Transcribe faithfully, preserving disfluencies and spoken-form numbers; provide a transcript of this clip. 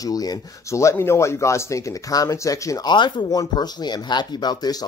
Julian. So let me know what you guys think in the comment section. I, for one, personally am happy about this.